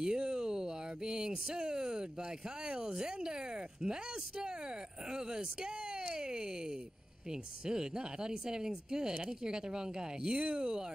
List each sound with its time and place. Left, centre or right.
0.0 s speech: centre